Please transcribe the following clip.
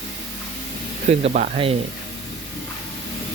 ขึ้นกระบะให้